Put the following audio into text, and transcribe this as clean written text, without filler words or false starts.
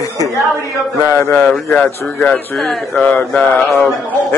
Nah, we got you, we got you. Nah.